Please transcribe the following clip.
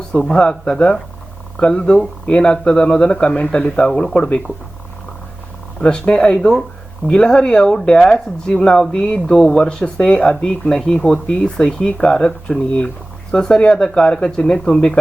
ಸುಭ ಆಗ್ತದ, ಕಲ್ದು ಏನಾಗ್ತದ ಅನ್ನೋದನ್ನು ಕಮೆಂಟಲ್ಲಿ ತಾವುಗಳು ಕೊಡಬೇಕು. ಪ್ರಶ್ನೆ 5, गिलहरियों डैश जीवनावधि 2 वर्ष से अधिक नहीं होती, सही कारक चुनिए. ಸೊ ಸರಿಯಾದ ಕಾರಕ ಚಿಹ್ನೆ.